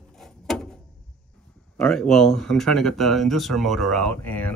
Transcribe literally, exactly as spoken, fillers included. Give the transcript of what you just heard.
All right, well, I'm trying to get the inducer motor out, and